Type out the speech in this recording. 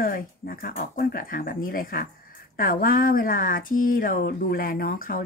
ยนะคะ ออกก้นกระถางแบบนี้เลยค่ะ แต่ว่าเวลาที่เราดูแลน้องเขา